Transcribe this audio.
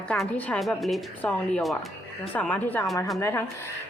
การที่ใช้แบบลิปซองเดียวอะ่ะสามารถที่จะเอามาทำได้ทั้ง